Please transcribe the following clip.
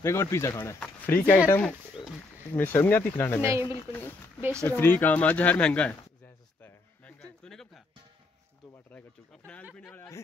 मेरे को पिज़्ज़ा खाना है। फ्री के आइटम में शर्म नहीं आती खिलाने में? नहीं, बिल्कुल नहीं, बेशर्म। फ्री काम आज जहर महंगा है। जहर सस्ता है। महंगा है। तूने कब खाया? दो बार ट्राई कर चुका हूँ। अपना पीने वाला।